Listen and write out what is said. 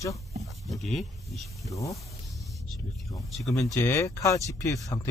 여기 20km, 11km. 지금 현재 car GPS 상태.